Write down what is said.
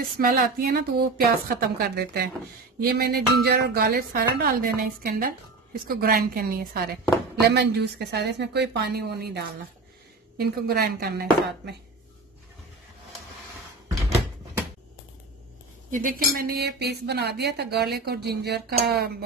Smell आती है ना तो वो प्याज खत्म कर देते हैं। ये मैंने जिंजर और गार्लिक सारा डाल देना है इसके अंदर, इसको ग्राइंड करनी है सारे लेमन जूस के साथ, इसमें कोई पानी वो नहीं डालना, इनको ग्राइंड करना है साथ में। ये देखिए मैंने ये पेस्ट बना दिया था गार्लिक और जिंजर का।